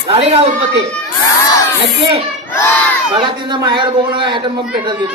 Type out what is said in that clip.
झाली का उदबत्ती? नक्की बघा, त्यांना माझ्याकडे बघून ॲटम बंब पेटल.